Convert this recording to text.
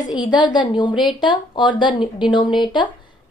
Either the numerator or the denominator.